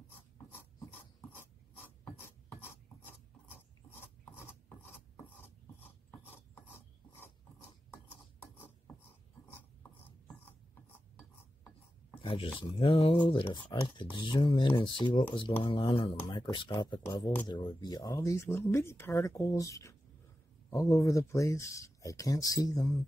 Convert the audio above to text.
I just know that if I could zoom in and see what was going on on a microscopic level, there would be all these little bitty particles all over the place. I can't see them.